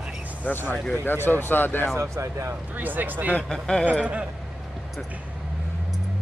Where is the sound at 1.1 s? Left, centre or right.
Left.